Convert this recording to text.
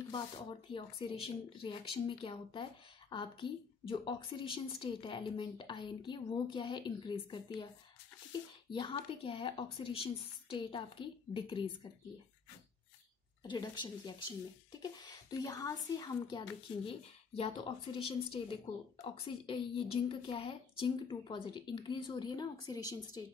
एक बात और थी, ऑक्सीडेशन रिएक्शन में क्या होता है, आपकी जो ऑक्सीडेशन स्टेट है एलिमेंट आयन की वो क्या है, इंक्रीज करती है, ठीक है। यहाँ पे क्या है, ऑक्सीडेशन स्टेट आपकी डिक्रीज करती है रिडक्शन रिएक्शन में, ठीक है। तो यहाँ से हम क्या देखेंगे, या तो ऑक्सीडेशन स्टेट देखो, ये जिंक क्या है, zinc 2 positive increase हो रही है ना ऑक्सीडेशन स्टेट।